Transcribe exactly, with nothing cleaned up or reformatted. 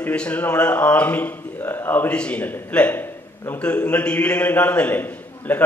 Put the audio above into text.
സിറ്റുവേഷനിൽ നമ്മുടെ ആർമി അവർ ചെയ്യുന്നുണ്ട് അല്ലേ? നമുക്ക് നിങ്ങൾ ടി വിയിലെങ്കിലും കാണുന്നല്ലേ? അല്ല.